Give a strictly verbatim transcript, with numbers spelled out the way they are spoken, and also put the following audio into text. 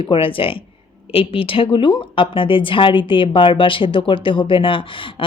করা যায়। এই পিঠাগুলো আপনাদের ঝাড়িতে বারবার সেদ্ধ করতে হবে না।